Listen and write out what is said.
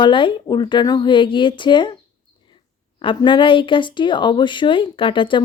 কলাই উল্টানো হয়ে গিয়েছে। আপনারা এই কাজটি অবশ্যই কাঁটা চামচ।